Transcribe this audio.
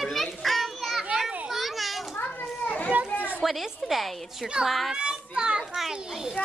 What is today? It's your class. Party.